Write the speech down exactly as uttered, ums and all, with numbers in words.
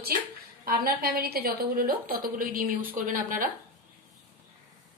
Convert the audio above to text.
আপনার ফ্যামিলিতে যতগুলো লোক ততগুলোই ডিম ইউজ করবেন আপনারা।